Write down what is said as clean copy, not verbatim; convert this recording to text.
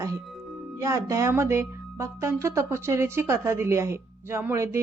आहे. या अध्यायामध्ये भक्तांच्या तपश्चर्येची कथा दिली आहे, ज्यामुळे.